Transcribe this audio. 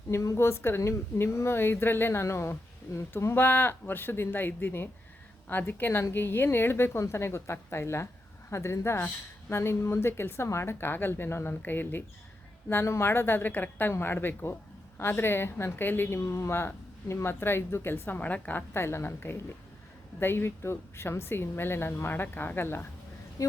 ನಿಮಗೋಸ್ಕರ ನಿಮ್ಮ ಇದರಲ್ಲೇ ನಾನು ತುಂಬ ವರ್ಷದಿಂದ ಇದ್ದೀನಿ. ಅದಕ್ಕೆ ನನಗೆ ಏನು ಹೇಳಬೇಕು ಅಂತಲೇ ಗೊತ್ತಾಗ್ತಾಯಿಲ್ಲ. ಆದ್ದರಿಂದ ನಾನು ಇನ್ನು ಮುಂದೆ ಕೆಲಸ ಮಾಡೋಕ್ಕಾಗಲ್ವೇನೋ ನನ್ನ ಕೈಯಲ್ಲಿ. ನಾನು ಮಾಡೋದಾದರೆ ಕರೆಕ್ಟಾಗಿ ಮಾಡಬೇಕು. ಆದರೆ ನನ್ನ ಕೈಯಲ್ಲಿ ನಿಮ್ಮ ಹತ್ರ ಇದ್ದು ಕೆಲಸ ಮಾಡೋಕ್ಕಾಗ್ತಾಯಿಲ್ಲ ನನ್ನ ಕೈಯಲ್ಲಿ. ದಯವಿಟ್ಟು ಕ್ಷಮಿಸಿ, ಇನ್ಮೇಲೆ ನಾನು ಮಾಡೋಕ್ಕಾಗಲ್ಲ. ನೀವು.